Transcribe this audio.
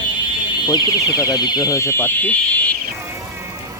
3500 টাকায় বিক্রয় হয়েছে পাটটি।